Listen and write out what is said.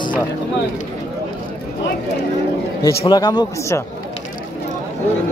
Nechi pul ekan bu ho'kizcha?